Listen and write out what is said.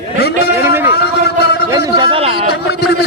2400 అడుగుల దూరాన్ని 9 నిమిషాలు.